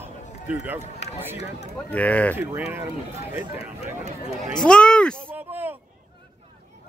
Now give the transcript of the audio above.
Dude, you see that? Yeah. That kid ran at him with his head down, man. That was a little It's loose! Ball, ball, ball.